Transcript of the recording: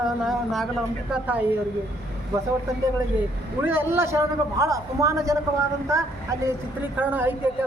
ನಾಗಲಾಂಬಿಕಾ ತಾಯಿಯವರಿಗೆ, ಬಸವ ತಂದೆಗಳಿಗೆ, ಉಳಿದ ಎಲ್ಲ ಶರಣರು ಬಹಳ ಅಪಮಾನಜನಕವಾದಂಥ ಅಲ್ಲಿ ಚಿತ್ರೀಕರಣ ಐತಿ.